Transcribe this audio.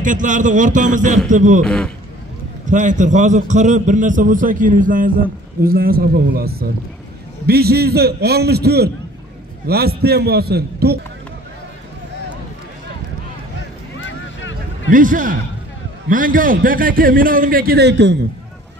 Harakatlarni o'rtamiz deyapti bu traktor. Hozir qirib bir narsa bo'lsa, keyin o'zlaringiz xafa bo'lasizlar. 564 Lasti ham bo'lsin. Misha, Mangol, bu yoqqa kel, meni oldimga kel ikkoving.